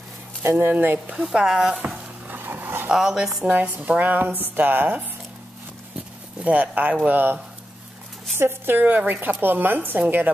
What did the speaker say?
And then they poop out all this nice brown stuff that I will sift through every couple of months and get a